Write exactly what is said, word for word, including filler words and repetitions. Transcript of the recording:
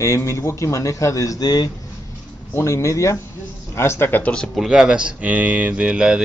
Eh, Milwaukee maneja desde una y media hasta catorce pulgadas. Eh, de la de